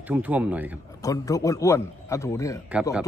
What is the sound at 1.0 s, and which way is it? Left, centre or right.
A man's voice, centre.